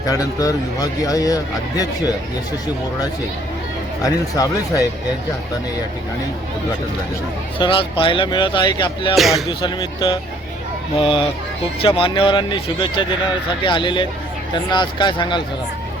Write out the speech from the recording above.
त्यानंतर विभागीय अध्यक्ष यशस्वी बोर्डाचे अनिल साबळे साहेब यांच्या हाताने या ठिकाणी उद्घाटन झालेलं आहे. सर, आज पाहायला मिळत आहे की आपल्या वाढदिवसानिमित्त खूपशा मान्यवरांनी शुभेच्छा देण्यासाठी आलेले आहेत. त्यांना आज काय सांगाल सर आपण?